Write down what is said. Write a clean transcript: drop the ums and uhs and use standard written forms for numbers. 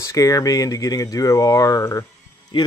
Scare me into getting a Duo R or either.